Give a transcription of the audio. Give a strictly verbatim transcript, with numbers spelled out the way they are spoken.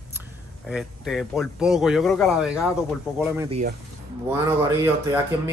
Este, por poco, yo creo que a la de gato por poco le metía. Bueno, corillo, estoy aquí en mi